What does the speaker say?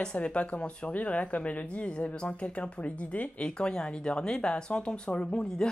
Ils savaient pas comment survivre, et là, comme elle le dit, ils avaient besoin de quelqu'un pour les guider. Et quand il y a un leader né, bah, soit on tombe sur le bon leader,